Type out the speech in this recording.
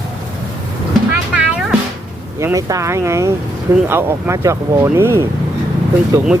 ปลาตายแล้วเหรอ ยังไม่ตายไง เพิ่งเอาออกมาจากบ่อนี่ เพิ่งตกเมื่อ